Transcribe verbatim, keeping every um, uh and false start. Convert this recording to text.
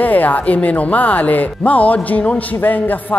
E meno male, ma oggi non ci venga a fare